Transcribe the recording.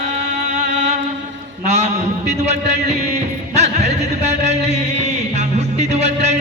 ನಾನು ಹುಟ್ಟಿದ ಒಡ್ರಳ್ಳಿ, ನಾನು ಬೆಳೆದಿದ್ದು ಬ್ಯಾಡ್ರಳ್ಳಿ, ನಾನು ಹುಟ್ಟಿದ ಒಡ್ರಳ್ಳಿ.